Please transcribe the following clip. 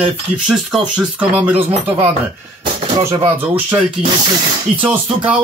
Wszystko, wszystko mamy rozmontowane. Proszę bardzo, uszczelki, nie uszczelki. I co, stukało?